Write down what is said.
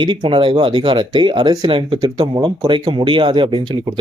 நிதி புனராய்வு அதிகாரத்தை அரசியலமைப்பு திருத்தம் மூலம் குறைக்க முடியாது அப்படின்னு சொல்லி.